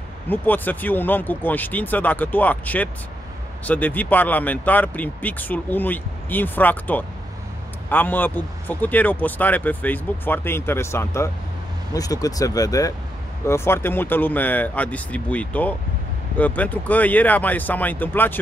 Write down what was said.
Nu poți să fii un om cu conștiință dacă tu accepti să devii parlamentar prin pixul unui infractor. Am făcut ieri o postare pe Facebook foarte interesantă, nu știu cât se vede, foarte multă lume a distribuit-o, pentru că ieri s-a mai întâmplat ceva.